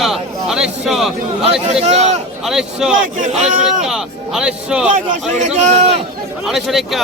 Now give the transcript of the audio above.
250, 250 টাকা, 250, 250 টাকা, 250, 250 টাকা।